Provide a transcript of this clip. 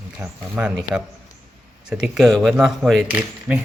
ครับประมาณนี้ครับ สติกเกอร์เบิดเนาะบ่ได้ติด